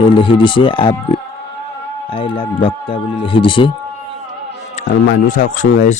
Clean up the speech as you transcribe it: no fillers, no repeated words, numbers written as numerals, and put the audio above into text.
লিখি দিছে, I like বক্তা বুলি লিখি দিছে। আৰু মানুহ চাওকচোন ৰাইজ।